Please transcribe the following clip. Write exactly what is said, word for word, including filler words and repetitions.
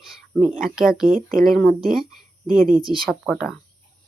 আমি একে একে তেলের মধ্যে দিয়ে দিয়েছি সব কটা।